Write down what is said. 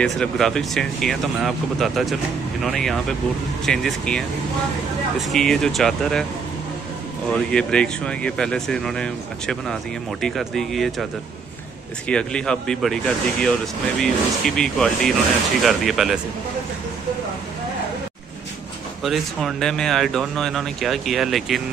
ये सिर्फ graphics change किए हैं, तो मैं आपको बताता चलूँ, इन्होंने यहाँ पे बहुत चेंजेस किए हैं। इसकी ये जो चादर है और ये ब्रेक शू है, ये पहले से इन्होंने अच्छे बना दिए हैं, मोटी कर दी गई है चादर। इसकी अगली हब भी बड़ी कर दी गई है और इसमें भी उसकी भी क्वालिटी इन्होंने अच्छी कर दी है पहले से। और इस होंडे में I don't know इन्होंने क्या किया, लेकिन।